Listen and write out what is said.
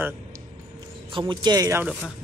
Không có chê đâu được ha.